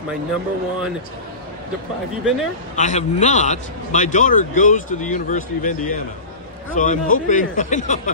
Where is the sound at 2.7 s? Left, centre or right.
Centre.